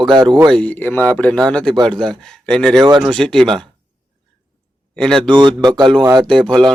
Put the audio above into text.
પગાર હોય એમાં આપણે ના નથી પાડતા. એને રહેવાનું સિટીમાં, એને દૂધ બકાલું આ તે ફલાણું.